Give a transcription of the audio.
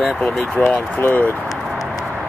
Example of me drawing fluid.